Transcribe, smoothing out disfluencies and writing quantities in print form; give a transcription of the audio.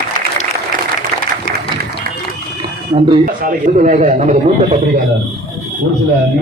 நன்றி. அடுத்ததாக நமது மூத்த பத்திரிகையாளர் ஒரு சில.